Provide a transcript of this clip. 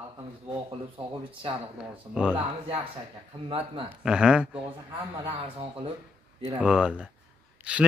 Xalqimiz duo qilib sog'ib ichishadi, xudo xohlasa. Mollarimiz yaxshi aka, qimmat emas. Xudo xohlasa hammadan arzon qilib beramiz. Bo'ldi.